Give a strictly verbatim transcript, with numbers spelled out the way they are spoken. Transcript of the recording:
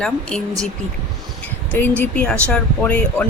NJP. তো NJP আসার পরে অনেক।